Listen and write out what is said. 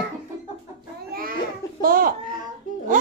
Po.